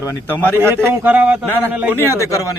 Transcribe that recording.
કરવાની? તમારી હાથે? એ તો હું કરાવવા તો તમને લઈ ના, ના, કોની હાથે જતો હતો. કરવાની?